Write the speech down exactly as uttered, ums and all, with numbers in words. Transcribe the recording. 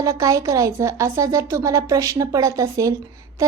काय करायचं असा जर तुम्हाला प्रश्न पडत असेल तर.